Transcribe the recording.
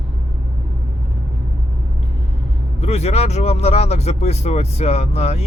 Друзі, раджу вам на ранок записуватися на